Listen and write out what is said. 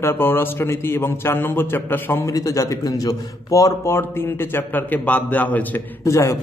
পররাষ্ট্রনীতি এবং 4 নম্বর চ্যাপ্টার সম্মিলিত জাতিপুঞ্জ। পর পর তিনটে চ্যাপ্টারকে বাদ দেওয়া হয়েছে। তো যাই হোক।